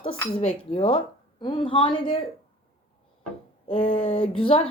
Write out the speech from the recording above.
Sizi bekliyor. Hanede güzel.